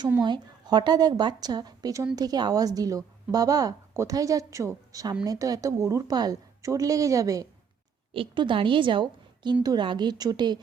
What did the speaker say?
সময় হঠাৎ এক বাচ্চা পেছন থেকে আওয়াজ দিল, বাবা কোথায় যাচ্ছ? সামনে তো এত গরুর পাল, চোট লেগে যাবে, একটু দাঁড়িয়ে যাও। কিন্তু রাগের চোটে।